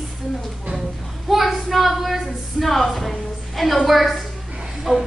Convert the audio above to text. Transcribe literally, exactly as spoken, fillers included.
In the world. Hornsnogglers and snarlspangles, and the worst, a